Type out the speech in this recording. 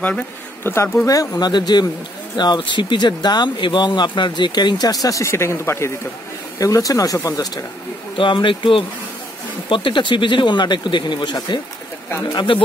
পারবে। তো তার পূর্বে ওনাদের যে থ্রি পিসের দাম এবং আপনার যে ক্যারিং চার্জ আছে সেটা কিন্তু পাঠিয়ে দিতে হবে। এগুলো হচ্ছে 950 টাকা। তো আমরা একটু প্রত্যেকটা থ্রি পিসেরই ওড়নাটা একটু দেখে নিব সাথে। আপনি।